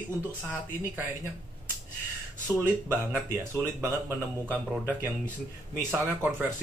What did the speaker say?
Untuk saat ini kayaknya sulit banget ya, sulit banget menemukan produk yang misalnya konversi.